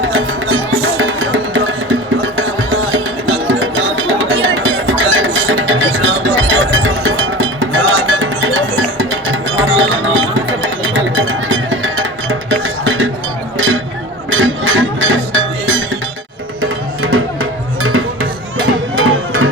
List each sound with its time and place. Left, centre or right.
0.1 s music: right
14.3 s music: right
18.9 s music: right